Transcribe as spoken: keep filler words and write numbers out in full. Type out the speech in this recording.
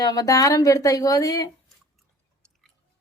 దారం పెడతా ఇగోది.